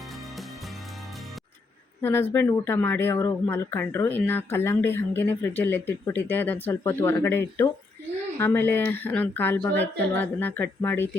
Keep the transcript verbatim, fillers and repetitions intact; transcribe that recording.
ನನ್ನ ಹಸ್ಬೆಂಡ್ ಊಟ ಮಾಡಿ ಅವರು ಮಲ್ಕೊಂಡ್ರು. ಇನ್ನು ಕಲ್ಲಂಗಡಿ ಹಾಗೇನೆ ಫ್ರಿಜ್ಜಲ್ಲಿ ಎತ್ತಿಟ್ಬಿಟ್ಟಿದ್ದೆ, ಅದನ್ನು ಸ್ವಲ್ಪ ಹೊತ್ತು ಹೊರಗಡೆ ಇಟ್ಟು ಆಮೇಲೆ ಅಲ್ಲೊಂದು ಕಾಲು ಭಾಗ ಇತ್ತಲ್ವ, ಅದನ್ನು ಕಟ್ ಮಾಡಿ.